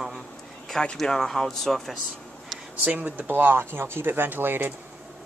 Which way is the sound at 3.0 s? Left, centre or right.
Right.